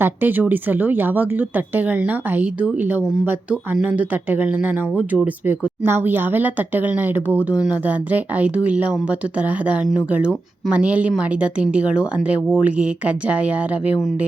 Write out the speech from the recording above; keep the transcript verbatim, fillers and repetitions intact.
ತಟ್ಟೆ ಜೋಡಿಸಲು ಯಾವಾಗಲೂ ತಟ್ಟೆಗಳನ್ನ ಐದು ಇಲ್ಲ ಒಂಬತ್ತು ಹನ್ನೊಂದು ತಟ್ಟೆಗಳನ್ನ ನಾವು ಜೋಡಿಸ್ಬೇಕು. ನಾವು ಯಾವೆಲ್ಲ ತಟ್ಟೆಗಳನ್ನ ಇಡಬಹುದು ಅನ್ನೋದಾದರೆ ಐದು ಇಲ್ಲ ಒಂಬತ್ತು ತರಹದ ಹಣ್ಣುಗಳು, ಮನೆಯಲ್ಲಿ ಮಾಡಿದ ತಿಂಡಿಗಳು ಅಂದರೆ ಹೋಳ್ಗೆ, ಕಜ್ಜಾಯ, ರವೆ ಉಂಡೆ.